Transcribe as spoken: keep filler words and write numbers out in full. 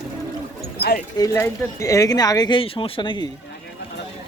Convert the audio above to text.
আর এই লাইনটা এর কিনে আগে খেয়েই সমস্যা নাকি?